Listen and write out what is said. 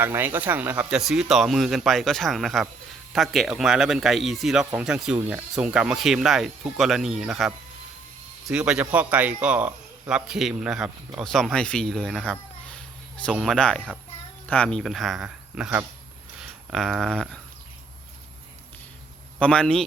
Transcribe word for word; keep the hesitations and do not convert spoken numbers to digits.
ากไหนก็ช่างนะครับ จะซื้อต่อมือกันไปก็ช่างนะครับ ถ้าแกะออกมาแล้วเป็นไก Easy Lock ของช่างคิวเนี่ยส่งกลับมาเคลมได้ทุกกรณีนะครับ ซื้อไปเฉพาะไกก็รับเคลมนะครับ เราซ่อมให้ฟรีเลยนะครับ ส่งมาได้ครับ ถ้ามีปัญหานะครับ อ่า ประมาณนี้